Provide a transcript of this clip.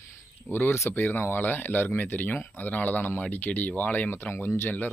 ஒரு வருஷ பயிர் தான் வாழை, எல்லாருக்குமே தெரியும். அதனால தான் நம்ம அடிக்கடி வாழையை மாத்திரம் கொஞ்சம் இல்லை.